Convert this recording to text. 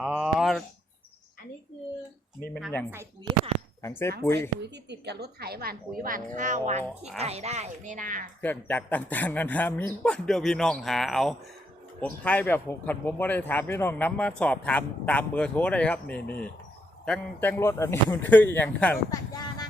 อ๋อ อันนี้คือ นี่มันอย่าง ถังใส่ปุ๋ยค่ะ ถังเซปุ๋ย ใส่ปุ๋ยที่ติดกับรถไถหว่านปุ๋ยหว่านข้าวหว่านขี้ไก่ได้ในนา เครื่องจักรต่างๆนานามีบ้านเดียวพี่น้องหาเอา ผมไทยแบบผมขันผมไม่ได้ถามพี่น้องน้ำมาสอบถามตามเบอร์โทรได้ครับ นี่นี่จังรถอันนี้มันคืออหย่างนั้น ตัดหญ้านะ